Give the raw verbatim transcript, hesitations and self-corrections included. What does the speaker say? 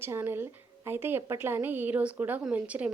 Channel. అయితే ఎప్పట్లానే ఈరోజు కూడా ఒక మంచి రెమెడీ.